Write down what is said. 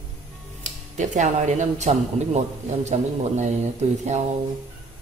Tiếp theo nói đến âm trầm của mic 1. Âm trầm mic 1 này tùy theo.